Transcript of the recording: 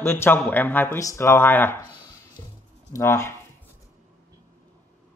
Bên trong của em HyperX Cloud 2 này. Rồi.